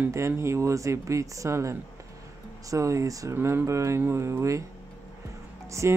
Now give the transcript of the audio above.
Then he was a bit sullen, so he's remembering Weiwei.